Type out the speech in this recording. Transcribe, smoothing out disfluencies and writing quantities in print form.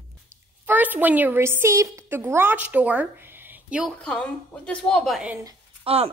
First, when you received the garage door, you'll come with this wall button.